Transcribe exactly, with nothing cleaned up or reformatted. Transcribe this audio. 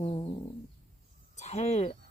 잘